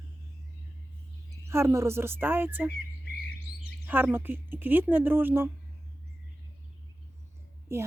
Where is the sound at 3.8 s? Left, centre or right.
Centre.